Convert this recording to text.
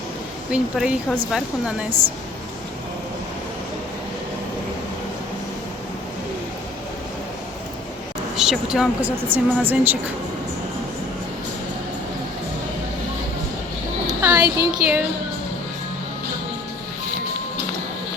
Він переїхав зверху на низ. Ще хотіла вам показати цей магазинчик. Hi, thank you.